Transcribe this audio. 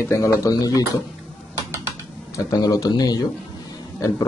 Tengo los tornillitos. Ya tengo los tornillos. El